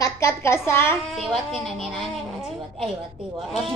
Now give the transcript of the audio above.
Kat-kat ka sa Si Wati na ni nani man si Wati. Ay, Wati, Wati.